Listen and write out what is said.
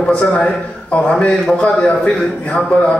पसंद आए और हमें मौका दिया फिर यहाँ पर।